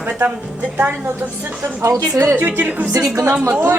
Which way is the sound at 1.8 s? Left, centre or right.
Right.